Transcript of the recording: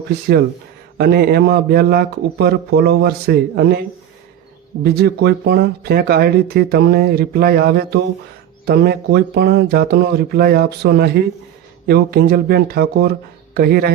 Official અને એમાં 2 લાખ ઉપર ફોલોવર્સ છે અને બીજી કોઈ પણ ફેક આઈડીથી તમને રિપ્લાય આવે તો તમે કોઈ પણ જાતનો રિપ્લાય આપશો નહીં, એવું કિંજલબેન ઠાકોર કહી રહ્યા.